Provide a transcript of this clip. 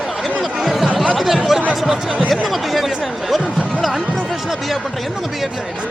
என்னங்க பிஹேவியர்? பார்த்துட்டே இருக்க ஒரு மாசம். என்னங்க பிஹேவியர்? ஒரு நிமிஷம், இவ்வளவு அன்ப்ரொஃபஷனலா பிஹேவ் பண்ற, என்னங்க பிஹேவியர்?